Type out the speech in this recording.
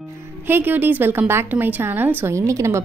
Hey cuties, welcome back to my channel. So இன்றைக்கி நம்ம